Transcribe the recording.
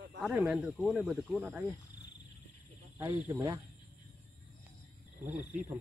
អត់ទេមិនមែនត្រកួនទេបើត្រកួនអត់អីហើយជំរះ នឹងស៊ីធំ។